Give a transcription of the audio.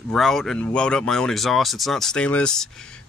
route and weld up my own exhaust. It's not stainless.